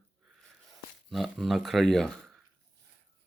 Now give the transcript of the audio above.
На краях.